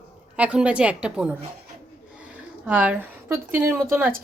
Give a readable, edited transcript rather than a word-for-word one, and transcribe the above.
এখন বাজে 1:15। আর প্রতিদিনের মতন আজকে।